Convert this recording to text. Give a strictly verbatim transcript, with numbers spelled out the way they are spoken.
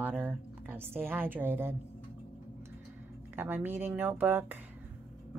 Water, gotta stay hydrated. Got my meeting notebook.